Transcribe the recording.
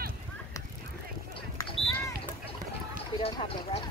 We don't have the rest.